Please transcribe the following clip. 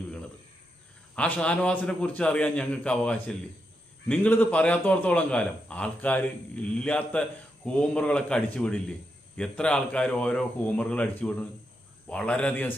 വീണത്. ആ ഷാനവാസിനെ കുറിച്ച് അറിയാൻ ഞങ്ങൾക്ക് അവകാശമില്ലേ? നിങ്ങളിത് പറയാത്തോടത്തോളം കാലം ആൾക്കാർ ഇല്ലാത്ത ഹ്യൂമറുകളൊക്കെ അടിച്ചു വിടില്ലേ? എത്ര ആൾക്കാർ ഓരോ ഹ്യൂമറുകൾ അടിച്ചു വിടുന്നു. വളരെയധികം.